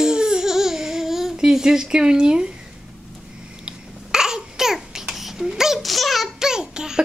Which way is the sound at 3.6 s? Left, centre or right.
Centre.